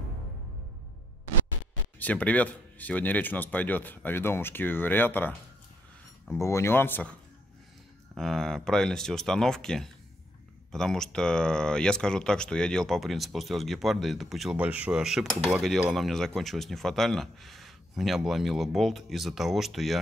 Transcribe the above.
Всем привет! Сегодня речь у нас пойдет о ведомом шкиве вариатора, об его нюансах, правильности установки, потому что я скажу так, что я делал по принципу стелс гепарда и допустил большую ошибку, благо дело она у меня закончилась не фатально. У меня обломило болт из-за того, что я